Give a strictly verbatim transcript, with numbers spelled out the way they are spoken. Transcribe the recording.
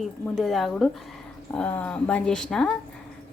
ముందే తాగుడు బంద్ చేసిన.